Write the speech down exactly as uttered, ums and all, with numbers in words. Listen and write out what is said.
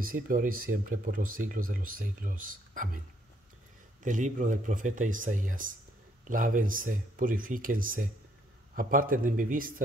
Principio, ahora y siempre, por los siglos de los siglos. Amén. Del libro del profeta Isaías. Lávense, purifíquense, aparten de mi vista.